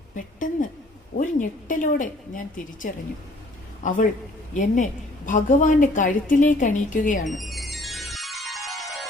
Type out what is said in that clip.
പെട്ടെന്ന് ഒരു ഞെട്ടലോടെ ഞാൻ തിരിച്ചറിഞ്ഞു, അവൾ എന്നെ ഭഗവാന്റെ കഴുത്തിലേക്ക് അണിയിക്കുകയാണ്.